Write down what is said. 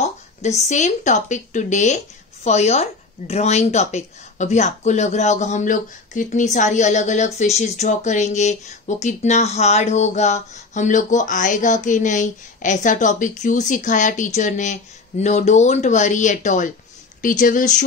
The same topic today for your drawing topic. अभी आपको लग रहा होगा हम लोग कितनी सारी अलग अलग फिशेस ड्रॉ करेंगे, वो कितना हार्ड होगा, हम लोग को आएगा कि नहीं, ऐसा टॉपिक क्यों सिखाया टीचर ने। No, don't worry at all. Teacher will show.